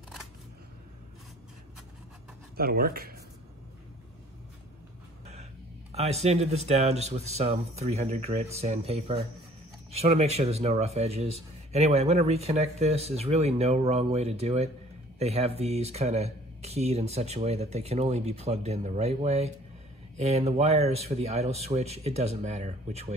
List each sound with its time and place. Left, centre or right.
2.5 s speech: right
5.2 s speech: right